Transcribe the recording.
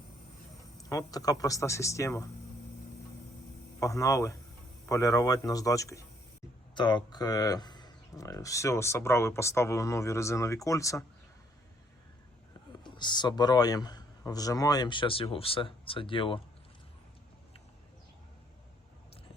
От така проста система. Погнали полірувати наждачкою. Так, все, собрали, поставили нові резинові кольца. Собираємо, вжимаємо. Зараз його все це діло.